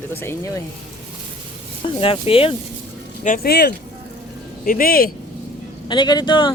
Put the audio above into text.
Sabi ko sa inyo eh. Garfield! Garfield! Bibi! Halika dito.